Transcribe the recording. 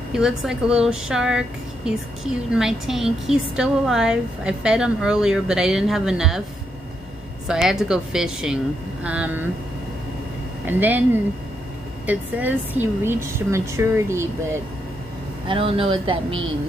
He looks like a little shark. He's cute in my tank. He's still alive. I fed him earlier, but I didn't have enough, so I had to go fishing. And then it says he reached maturity, but I don't know what that means.